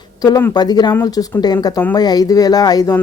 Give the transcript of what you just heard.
తులం 10 గ్రాములు చూసుకుంటే కనుక 95,500.